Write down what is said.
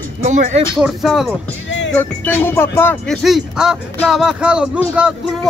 No me he esforzado. Yo tengo un papá que sí ha trabajado, nunca tuvo.